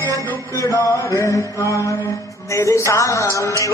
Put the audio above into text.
दुखड़ा रहता है। मेरे सामने।